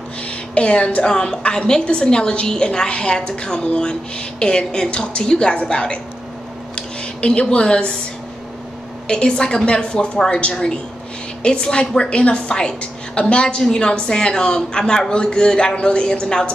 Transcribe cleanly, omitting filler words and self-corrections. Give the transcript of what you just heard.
And I make this analogy, and I had to come on and talk to you guys about it. And it's like a metaphor for our journey. It's like we're in a fight. Imagine, you know what I'm saying? I'm not really good. I don't know the ins and outs.